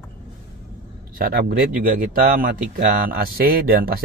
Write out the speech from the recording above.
Saat upgrade juga kita matikan AC dan pasti.